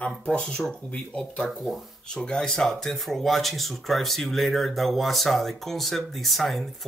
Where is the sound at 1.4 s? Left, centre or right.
Centre.